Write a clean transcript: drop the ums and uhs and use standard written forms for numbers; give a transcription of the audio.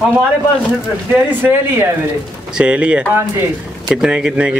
हमारे पास dairy cell ही है मेरे। सेल ही है? हाँ जी। कितने कितने की?